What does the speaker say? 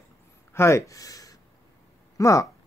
はい。まあ、